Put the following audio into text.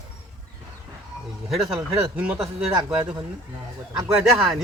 এই যে হেটা চালান, হেটা হিম্মত আছে যে হেটা আগুয়াই দেখুন, আগুয়াই দেখান।